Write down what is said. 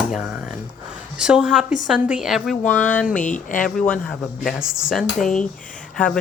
Ayan. So, happy Sunday, everyone. May everyone have a blessed Sunday. Have a